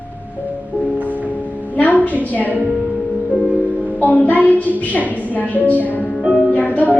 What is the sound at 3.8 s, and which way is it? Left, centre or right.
Music, left.